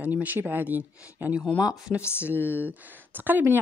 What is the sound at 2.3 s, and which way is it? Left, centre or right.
Speech, left.